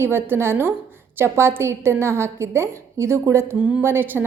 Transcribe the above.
ಇವತ್ತು ನಾನು ಚಪಾತಿ ಹಿಟ್ಟನ್ನು ಹಾಕಿದ್ದೆ. ಇದು ಕೂಡ ತುಂಬಾ ಚೆನ್ನಾಗಿ.